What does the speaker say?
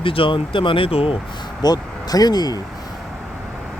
전 때만 해도 뭐 당연히.